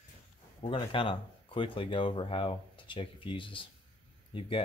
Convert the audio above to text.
We're going to kind of quickly go over how to check your fuses. You've got